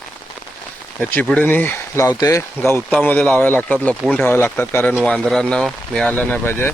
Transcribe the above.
या चिपडीनी लावते, गवतामध्ये लावायला लागतात, लपवून ठेवायला लागतात, कारण वांदरांना मिळालं नाही पाहिजे.